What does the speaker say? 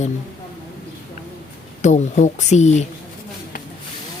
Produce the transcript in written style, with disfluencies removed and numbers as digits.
น ตรง 64